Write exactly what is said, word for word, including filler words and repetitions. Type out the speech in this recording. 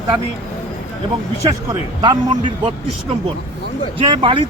রাজধানী এবং বিশেষ করে ধানমন্ডির বত্রিশ নম্বর যে বাড়ি।